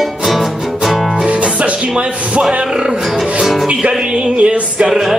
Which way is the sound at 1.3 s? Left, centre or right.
Right.